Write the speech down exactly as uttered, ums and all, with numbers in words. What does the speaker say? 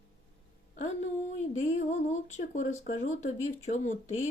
Ану, йди, голубчику, розкажу тобі, в чому ти.